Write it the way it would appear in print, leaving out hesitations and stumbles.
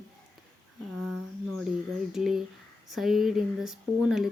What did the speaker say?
ನೋಡಿ, ಈಗ ಇಡ್ಲಿ ಸೈಡಿಂದ ಸ್ಪೂನಲ್ಲಿ.